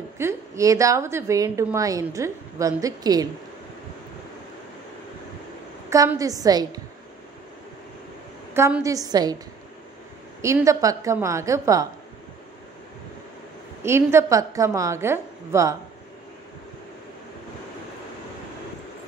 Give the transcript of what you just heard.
ஏதாவது வேண்டுமா என்று வந்து கேள். Come this side. Come this side. இந்த பக்கமாக வா. இந்த பக்கமாக வா.